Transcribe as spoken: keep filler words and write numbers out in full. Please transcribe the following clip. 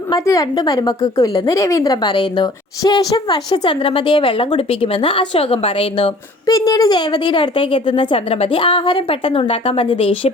മറ്റു രണ്ടു മരുമക്കൾക്കും ഇല്ലെന്ന് രവീന്ദ്രൻ പറയുന്നു. ശേഷം വർഷ ചന്ദ്രമതിയെ വെള്ളം കുടിപ്പിക്കുമെന്ന് അശോകൻ പറയുന്നു. പിന്നീട് ജയവതിയുടെ അടുത്തേക്ക് എത്തുന്ന ചന്ദ്രമതി ആഹാരം പെട്ടെന്ന് ഉണ്ടാക്കാൻ പറഞ്ഞ് ദേഷ്യ.